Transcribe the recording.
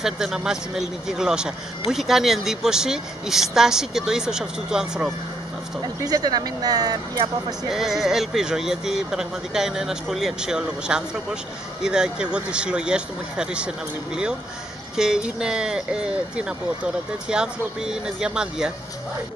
Ενδιαφέρεται να μάθει την ελληνική γλώσσα. Μου έχει κάνει εντύπωση η στάση και το ήθος αυτού του ανθρώπου. Αυτό. Ελπίζετε να μην βγει απόφαση έκδοσης; Ελπίζω, γιατί πραγματικά είναι ένας πολύ αξιόλογος άνθρωπος. Είδα και εγώ τις συλλογές του, μου έχει χαρίσει ένα βιβλίο και είναι, τι να πω τώρα, τέτοιοι άνθρωποι είναι διαμάντια.